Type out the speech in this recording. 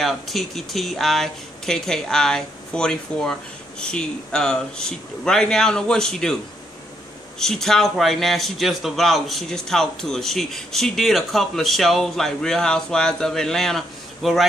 Out Tikki, Tikki 44. She right now, I don't know what she do. She talk right now. She just a vlogger. She just talked to us. She did a couple of shows like Real Housewives of Atlanta, but right